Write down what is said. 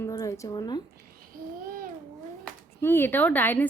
সুন্দর হয়েছে মনে হয়। এটাও ডাইনোসর।